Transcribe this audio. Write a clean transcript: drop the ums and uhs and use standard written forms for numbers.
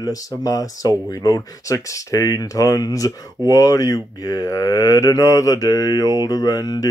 Bless my soul, we load 16 tons. What do you get? Another day older and